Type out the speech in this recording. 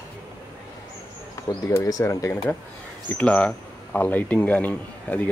కొద్దిగా వేసారంటే కనుక ఇట్లా ఆ లైటింగ్ కానీ అది.